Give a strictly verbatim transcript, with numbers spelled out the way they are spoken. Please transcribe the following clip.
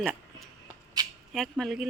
ಯಾಕೆ ಮಲಗಿಲ್ಲ?